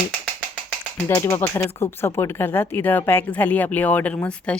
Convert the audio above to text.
दाजी बाबा खरंच खूप सपोर्ट करतात. इथं पॅक झाली आपली ऑर्डर मस्त.